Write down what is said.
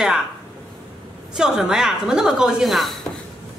呀？笑什么呀？怎么那么高兴啊？